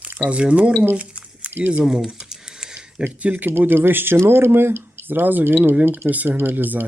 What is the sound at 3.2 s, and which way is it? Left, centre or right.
Speech, right.